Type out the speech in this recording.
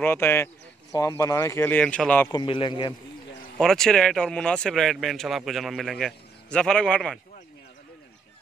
ज़रूरत है फार्म बनाने के लिए, इंशाल्लाह आपको मिलेंगे और अच्छे रेट और मुनासिब रेट में इंशाल्लाह आपको जानवर मिलेंगे। ज़फ़र को हटमान।